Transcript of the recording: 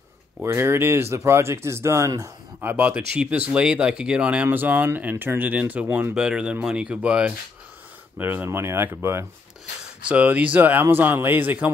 Well, here it is. The project is done. I bought the cheapest lathe I could get on Amazon and turned it into one better than money could buy. Better than money I could buy. So these Amazon lathes, they come